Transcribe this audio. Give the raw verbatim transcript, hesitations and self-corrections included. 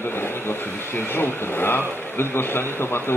Ring oczywiście żółtym, a Bydgoszczanie to Mateusz.